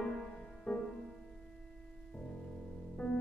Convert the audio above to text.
(no speech)